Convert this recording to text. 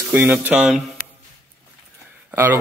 Cleanup time. Out of